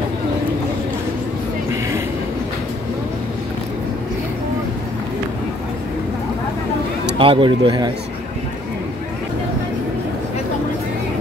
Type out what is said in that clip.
Água de R$2.